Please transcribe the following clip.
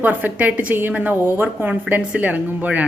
Perfect ആയിട്ട് ചെയ്യുമെന്ന over കോൺഫിഡൻസിൽ ഇറങ്ങുമ്പോഴാണ്.